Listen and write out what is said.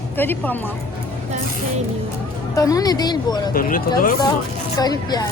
Garip ama. Ben sevmiyorum. Danone değil bu arada. Biraz Danone tadı yok daha mu? garip yani.